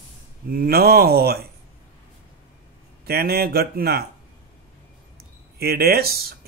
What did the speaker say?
ન હોય તેને ઘટના એ ડેશ.